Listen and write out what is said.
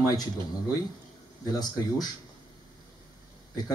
Maicii Domnului de la Scăiuș, pe care